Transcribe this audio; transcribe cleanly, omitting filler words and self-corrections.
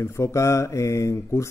Enfoca en cursos.